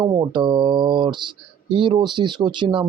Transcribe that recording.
Motors. ఈరోజు తీసుకొచ్చిన.